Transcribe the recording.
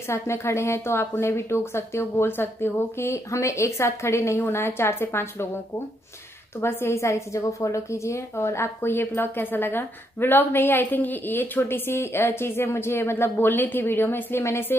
साथ में खड़े हैं तो आप उन्हें भी टोक सकते हो, बोल सकते हो कि हमें एक साथ खड़े नहीं होना है 4 से 5 लोगों को। तो बस यही सारी चीज़ों को फॉलो कीजिए। और आपको ये ब्लॉग कैसा लगा? ब्लॉग नहीं, I think ये छोटी सी चीज़ें मुझे मतलब बोलनी थी वीडियो में, इसलिए मैंने इसे।